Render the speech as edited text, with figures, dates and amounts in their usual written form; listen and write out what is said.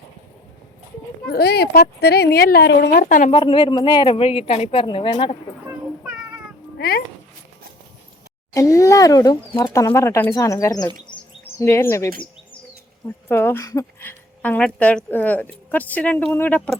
ഏയ് 10:30. നീ എല്ലാവരോടും വർത്താനം പറഞ്ഞു വരുമ്പോൾ നേരം വൈകിട്ടാണ് ഈ പറഞ്ഞത്. വേ നടക്കും. എല്ലാവരോടും വർത്താനം പറഞ്ഞിട്ടാണ് ഈ സാധനം വരുന്നത്. എന്റെ അല്ലേ ബേബി? അപ്പോൾ ഞങ്ങളടുത്ത കുറച്ച് 2-3 വീട് അപ്പുറത്ത്.